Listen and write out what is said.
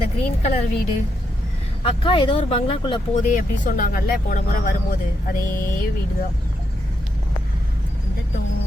இந்த green colour வீடு. அக்கா ஏதோ ஒரு பங்களாக்குள்ள போதே அப்படின்னு சொன்னாங்கல்ல போன முறை வரும்போது, அதே வீடு தான். வந்துட்டோம்.